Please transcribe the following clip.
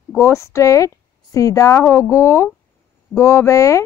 Go straight, ಸೀದಾ ಹೋಗು. Go away.